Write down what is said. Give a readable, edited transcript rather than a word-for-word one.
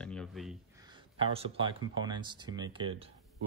Any of the power supply components to make it.